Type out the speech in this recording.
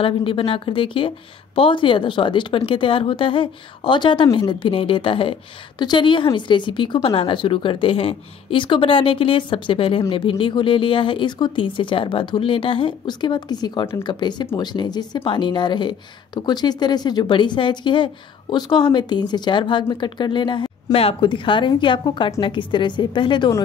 भिंडी बनाकर देखिए, बहुत ही ज़्यादा स्वादिष्ट बनके तैयार होता है और ज़्यादा मेहनत भी नहीं लेता है। तो चलिए हम इस रेसिपी को बनाना शुरू करते हैं। इसको बनाने के लिए सबसे पहले हमने भिंडी को ले लिया है। इसको 3 से 4 बार धुल लेना है। उसके बाद किसी कॉटन कपड़े से पोंछ लें जिससे पानी ना रहे। तो कुछ इस तरह से जो बड़ी साइज़ की है उसको हमें 3 से 4 भाग में कट कर लेना है। मैं आपको दिखा रही हूँ कि आपको काटना किस तरह से। पहले दोनों